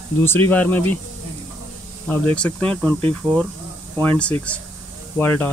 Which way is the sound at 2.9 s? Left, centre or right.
Centre.